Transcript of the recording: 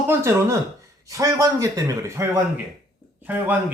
첫 번째로는 혈관계 때문에 그래. 혈관계.